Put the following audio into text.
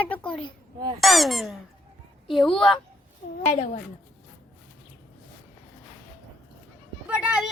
કરે. એવું આ? હેડ.